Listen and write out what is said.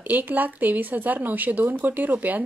1,23,902 कोटी रुपयांचा.